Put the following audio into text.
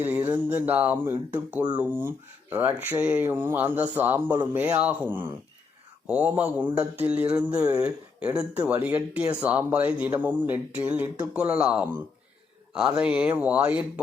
இருந்து நாம் இட்டுக்கொள்ளும் ரக்ஷையும் அந்த சாம்பலுமே ஆகும். ஹோம குண்டத்தில் இருந்து எடுத்து வடிகட்டிய சாம்பலை தினமும் நெற்றியில் இட்டுக்கொள்ளலாம். அதையே வாயிற்ப.